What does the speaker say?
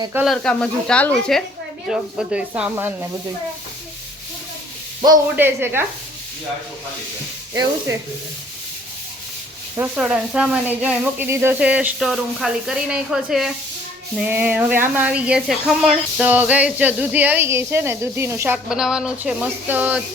Colour કામ હજુ ચાલુ છે. જો બધું સામાન ને બધું બહુ ઉડે છે કા? એવું છે. રસોડાનો સામાન એ જો અહીં મૂકી દીધો છે, સ્ટોર રૂમ ખાલી કરી નાખ્યો છે ને હવે આમાં આવી ગયા છે ખમણ. તો ગાઈસ, જો દૂધી આવી ગઈ છે ને, દૂધીનું શાક બનાવવાનું છે મસ્ત.